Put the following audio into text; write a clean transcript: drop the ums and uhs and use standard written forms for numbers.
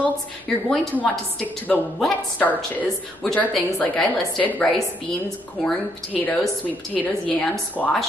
You're going to want to stick to the wet starches, which are things like I listed: rice, beans, corn, potatoes, sweet potatoes, yams, squash.